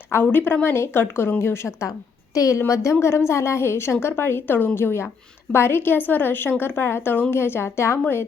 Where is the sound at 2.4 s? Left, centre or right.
Left.